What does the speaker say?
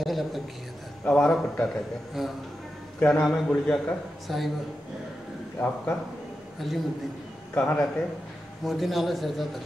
लपक गया था। आवारा कुत्ता था क्या? हाँ। क्या नाम है गुड़िया का? साहिबा। आपका? अलीमुद्दीन। कहाँ रहते हैं? मोती नाला सरसा।